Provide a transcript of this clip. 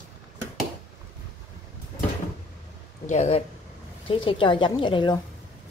Giờ Thúy sẽ cho giấm vô đây luôn.